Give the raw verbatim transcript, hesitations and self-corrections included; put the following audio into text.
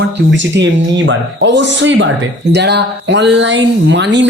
Curiosity এমনিই বাড়বে, অবশ্যই বাড়বে। যারা অনলাইন মানি।